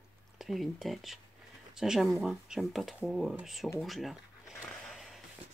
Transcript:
Très vintage. Ça, j'aime moins. J'aime pas trop ce rouge-là.